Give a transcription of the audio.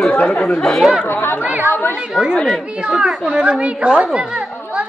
Sale con el video. Óyeme, esto hay que ponerlo en un cuadro.